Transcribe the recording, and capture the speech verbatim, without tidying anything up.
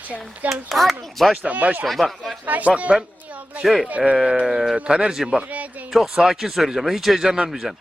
Baştan baştan bak. Bak ben şey eee Taner'cim bak çok sakin söyleyeceğim. Hiç heyecanlanmayacaksın.